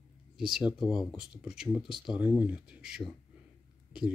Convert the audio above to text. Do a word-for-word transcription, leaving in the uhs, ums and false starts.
десятого августа. Причем это старые монеты еще.